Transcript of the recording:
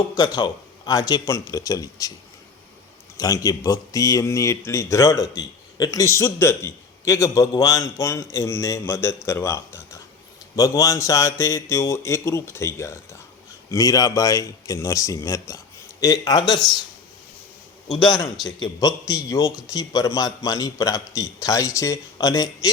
લોકકથાઓ આજે પણ પ્રચલિત છે, કારણ કે ભક્તિ એમની એટલી દ્રઢ હતી, એટલી શુદ્ધ હતી કે ભગવાન પણ એમને મદદ કરવા આવતા હતા. ભગવાન સાથે તેઓ એકરૂપ થઈ ગયા હતા. મીરાબાઈ કે નરસિંહ મહેતા એ આદર્શ ઉદાહરણ છે કે ભક્તિ યોગથી પરમાત્માની પ્રાપ્તિ થાય છે અને એ.